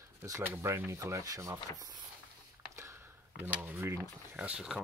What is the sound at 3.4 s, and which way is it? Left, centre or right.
Speech, right.